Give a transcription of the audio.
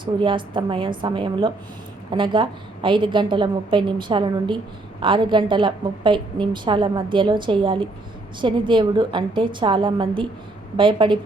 సూర్యాస్తమయం సమయంలో అనగా 5:30 నుండి 6:30 మధ్యలో చేయాలి. శనిదేవుడు అంటే చాలామంది భయపడి.